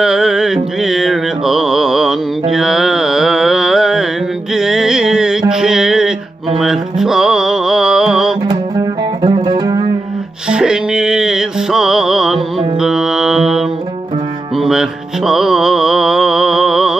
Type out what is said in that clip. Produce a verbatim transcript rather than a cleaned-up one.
Bir an geldi ki mehtap, seni sandım mehtap.